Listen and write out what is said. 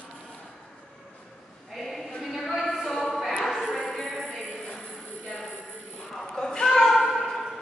Right? I mean, they're going so fast right there, they get Go tunnel.